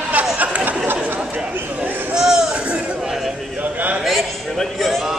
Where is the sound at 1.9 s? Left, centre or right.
Right.